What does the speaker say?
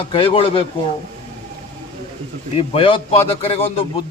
ಕೈಗೊಳ್ಳಬೇಕು. ಈ ಭಯೋತ್ಪಾದಕರಿಗೊಂದು ಬುದ್ಧಿ.